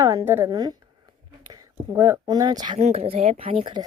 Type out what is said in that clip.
만드는 걸 오늘 작은 그릇에 반이 그릇.